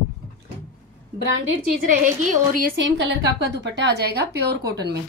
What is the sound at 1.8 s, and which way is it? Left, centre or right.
Speech, right.